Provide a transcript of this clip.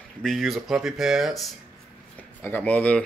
We use a puppy pads. I got my other